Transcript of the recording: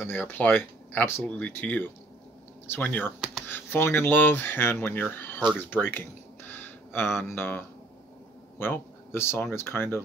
And they apply absolutely to you. It's when you're falling in love and when your heart is breaking. And, well, this song is kind of